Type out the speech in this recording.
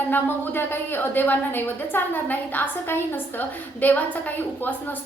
मग उद्या काही देवांना नैवेद्य चालणार नाहीत, असं काही नसतं. देवांचा काही उपवास नसतो.